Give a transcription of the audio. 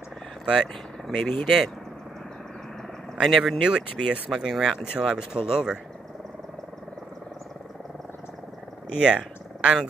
But maybe he did. I never knew it to be a smuggling route until I was pulled over. Yeah, I don't.